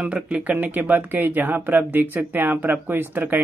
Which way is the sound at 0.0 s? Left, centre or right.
Right.